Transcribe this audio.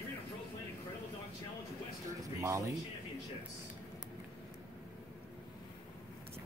Molly.